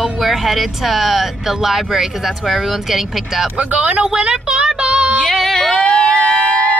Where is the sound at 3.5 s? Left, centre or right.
Right.